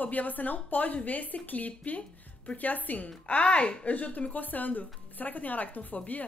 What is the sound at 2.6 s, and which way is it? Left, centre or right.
Speech, left.